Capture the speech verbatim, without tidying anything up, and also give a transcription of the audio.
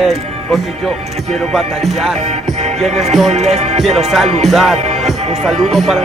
Porque yo quiero batallar y en esto les quiero saludar. Un saludo para